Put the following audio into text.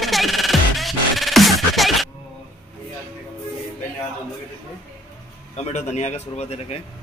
तो ये आज पहले आज हम लोग देखो टमाटो धनिया का शोरबा दे रखे।